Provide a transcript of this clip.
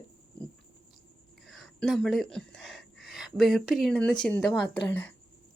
നമ്മൾ വേർപിരിയണമെന്ന ചിന്ത മാത്രമാണ്.